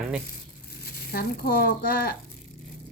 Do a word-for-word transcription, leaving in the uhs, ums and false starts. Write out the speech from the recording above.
นี่ สันคอก็